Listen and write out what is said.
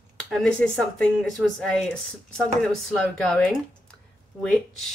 And this is something, this was something that was slow going, which